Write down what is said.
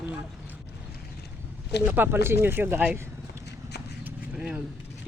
Kung napapansin nyo siya, guys. Ayan.